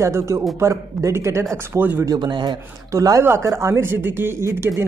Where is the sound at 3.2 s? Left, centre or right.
Right.